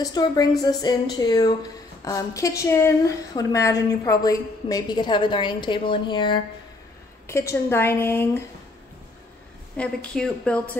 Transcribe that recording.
This door brings us into kitchen. I would imagine you probably maybe could have a dining table in here. Kitchen, dining. We have a cute built-in.